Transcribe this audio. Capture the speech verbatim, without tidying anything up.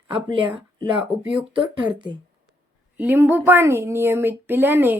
आपल्याला उपयुक्त ठरते. लिंबू पाणी नियमित पिल्याने.